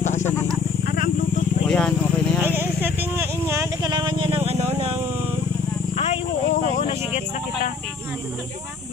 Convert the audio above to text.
Taas yan eh. Ara ang Bluetooth. O yan, okay na yan. Ay, setting nga inyan. Kailangan niya ng ano, ng... Ay, oo, nagigets na kita.